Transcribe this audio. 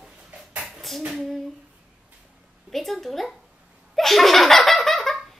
你被中毒了。